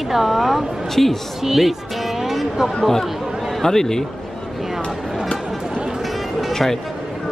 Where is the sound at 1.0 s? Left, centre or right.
Centre.